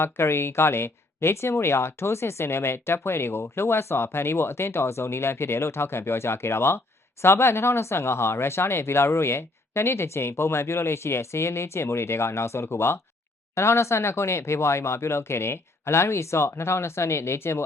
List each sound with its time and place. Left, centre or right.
0.0 s speech: left